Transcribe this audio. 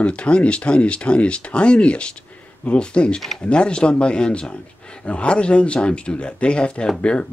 To tiniest, tiniest, tiniest, tiniest little things. And that is done by enzymes. And how does enzymes do that? They have to have